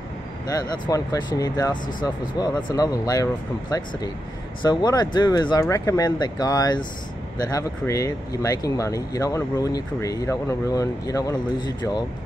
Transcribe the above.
That's one question you need to ask yourself as well. That's another layer of complexity. So what I do is I recommend that guys that have a career, you're making money, you don't want to ruin your career, you don't want to lose your job.